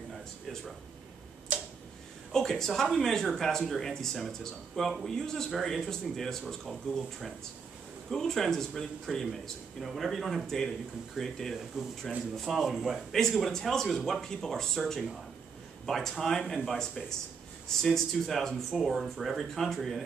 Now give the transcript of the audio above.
Recognize Israel. Okay, so how do we measure passenger anti-Semitism? Well, we use this very interesting data source called Google Trends. Google Trends is really pretty amazing. You know, whenever you don't have data, you can create data at Google Trends in the following way. Basically, what it tells you is what people are searching on by time and by space since 2004, and for every country and